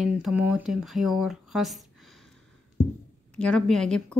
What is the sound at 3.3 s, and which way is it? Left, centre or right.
Speech, centre.